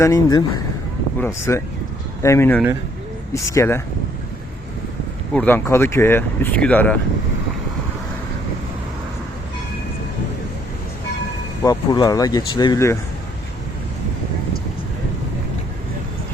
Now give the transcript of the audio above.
Ben indim. Burası Eminönü, İskele. Buradan Kadıköy'e, Üsküdar'a vapurlarla geçilebiliyor.